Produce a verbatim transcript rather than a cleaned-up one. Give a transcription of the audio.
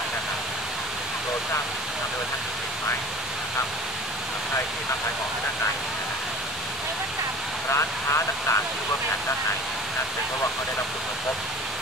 นะครับ โดนสร้างทำโดยท่านติดไหมนะครับ ใครที่มาขายของด้านใน ร้านค้าต่างๆที่ร่วมงานด้านในนั้นเป็นเพราะว่าเขาได้รับผลกระทบ